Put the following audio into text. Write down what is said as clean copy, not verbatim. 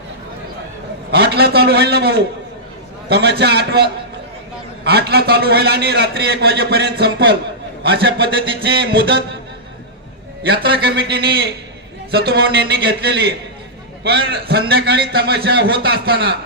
8ला चालू होईल ना भाऊ तमाशा? 8ला चालू होईल आणि रात्री 1 वाजेपर्यंत संपल, अशा पद्धतीची मुदत यात्रा कमिटीने सतुभाऊ यांनी घेतलेली. पण संध्याकाळी तमाशा होत असताना.